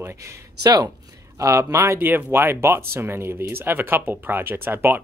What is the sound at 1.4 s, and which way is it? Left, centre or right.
Speech, right.